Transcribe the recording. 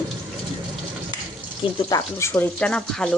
কিন্তু টাকলুর শরীরটা না ভালো।